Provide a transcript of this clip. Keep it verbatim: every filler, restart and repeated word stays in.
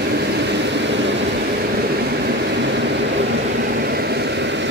(no speech)